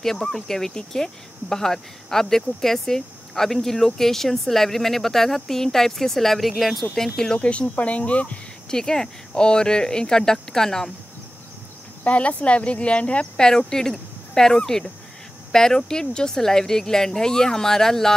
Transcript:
है buccal cavity के बाहर। आप देखो कैसे, अब इनकी लोकेशन सलाइवरी मैंने बताया था 3 टाइप्स के सलाइवरी ग्लैंड्स होते हैं, इनकी लोकेशन पढ़ेंगे, ठीक है, और इनका डक्ट का नाम। पहला सलाइवरी ग्लैंड है पैरोटिड। पैरोटिड जो सलाइवरी ग्लैंड है ये हमारा